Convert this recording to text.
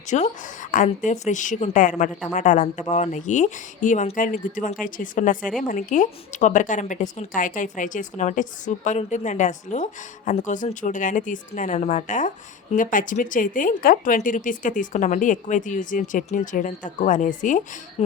అంతే ఫ్రెష్గా ఉంటాయి అన్నమాట టమాటాలు, అంత బాగున్నాయి. ఈ వంకాయల్ని గుత్తి వంకాయ చేసుకున్నా సరే మనకి కొబ్బరి కారం పెట్టేసుకుని కాయ కాయ ఫ్రై చేసుకున్నామంటే సూపర్ ఉంటుందండి అసలు. అందుకోసం చూడగానే తీసుకున్నాను అనమాట. ఇంకా పచ్చిమిర్చి అయితే ఇంకా 20 రూపీస్కే తీసుకున్నామండి. ఎక్కువైతే యూజ్ చేయం, చట్నీలు చేయడం తక్కువ అనేసి.